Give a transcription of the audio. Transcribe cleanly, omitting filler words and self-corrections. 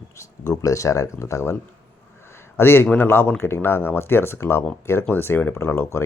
குரூப்பில் ஷேர் ஆயிருக்கு இந்த தகவல். அதிகரிக்கும் என்ன லாபம்னு கேட்டிங்கன்னா, அங்கே மத்திய அரசுக்கு லாபம், இறக்குமதி செய்ய வேண்டிய பெட்ரோல் அளவு குறையும்.